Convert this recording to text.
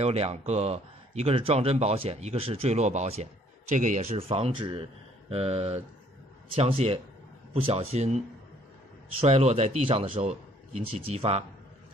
有两个，一个是撞针保险，一个是坠落保险。这个也是防止枪械不小心摔落在地上的时候引起激发。